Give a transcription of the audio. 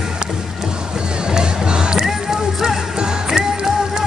天龙战，天龙。